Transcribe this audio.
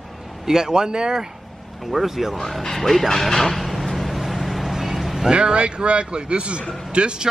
You got one there, and where's the other one? It's way down there, huh? Narrate correctly. This is discharge.